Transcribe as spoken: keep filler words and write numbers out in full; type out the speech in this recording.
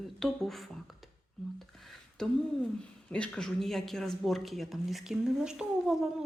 То був факт. От. Тому, я ж кажу, ніякі розборки я там ні з ким не влаштовувала. Ну,